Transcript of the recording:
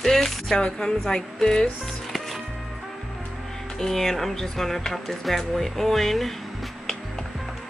This. So it comes like this, and I'm just gonna pop this bad boy on.